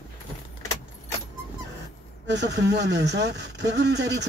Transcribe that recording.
에서 근무하면서 보금자리.